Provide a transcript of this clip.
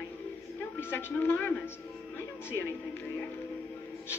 Don't be such an alarmist. I don't see anything there.